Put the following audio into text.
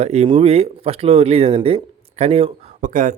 ఈ మూవీ ఫస్ట్లో రిలీజ్ అయిందండి. కానీ ఒక